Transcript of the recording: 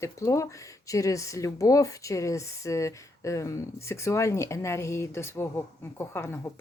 Тепло, через любов, через сексуальні енергії до свого коханого.